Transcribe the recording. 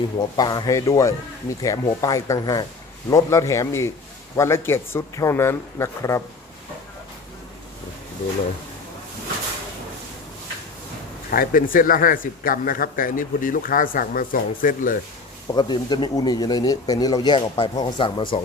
หัวปลาให้ด้วย มีแถมหัวปลาอีกต่างหากลดแล้วแถมอีก วันละ7ชุดเท่านั้นนะครับ ดูเลย ขายเป็นเซตละ 50 กรัมนะครับ แต่อันนี้พอดีลูกค้าสั่งมา 2 เซตเลย ปกติมันจะมีอูนิอยู่ในนี้ แต่นี้เราแยกออกไปเพราะเขาสั่งมา